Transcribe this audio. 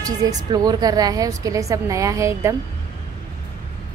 चीज़ें एक्सप्लोर कर रहा है, उसके लिए सब नया है एकदम।